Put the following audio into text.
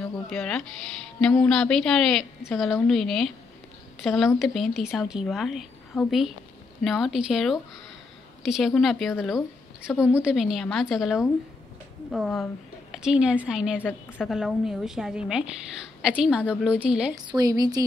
ကိုပြောတာ။နမူနာပေးထားတဲ့စကားလုံးတွေနဲ့စကားလုံးသစ်ပင်တိဆောက်ကြည့်ပါတဲ့။ဟုတ်ပြီနော်။တီချယ်တို့တီချယ်ခုနပြောသလိုစပုံမှုသစ်ပင်နေရာမှာစကားလုံးဟိုအကြည့်နဲ့ဆိုင်တဲ့စကားလုံးတွေကိုရှာကြည့်မယ်။အကြည့်မှာဆိုဘယ်လိုကြည့်လဲ။ဆွေပြီးကြည့်။